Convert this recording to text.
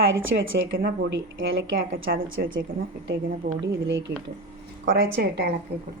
അരിച്ച് വെച്ചേക്കുന്ന പൊടി, ഏലക്കയൊക്കെ ചതച്ച് വെച്ചേക്കുന്ന ഇട്ടേക്കുന്ന പൊടി ഇതിലേക്ക് ഇട്ട് കുറേശ്ശെ ഇട്ട് ഇളക്കി കൊടുക്കും.